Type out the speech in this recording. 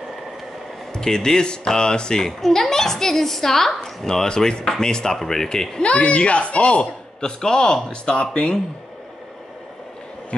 Okay, this, let's see. The mace didn't stop. No, that's the mace stopped already. Okay. No, you got, oh, the skull is stopping.